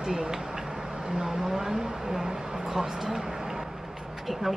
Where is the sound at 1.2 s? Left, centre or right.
Centre.